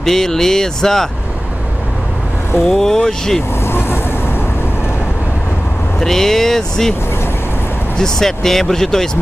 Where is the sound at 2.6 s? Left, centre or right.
Centre.